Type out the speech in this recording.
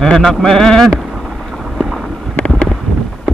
Enak men.